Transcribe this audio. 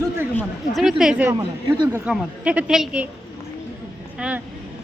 जुळतंय का मला? जुळतंय, जुळतंय. कामाला ठेवते का कामाला? ठेवतील की. हां.